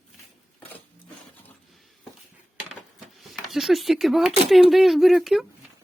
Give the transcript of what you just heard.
Це що, стільки багато ти їм даєш буряків?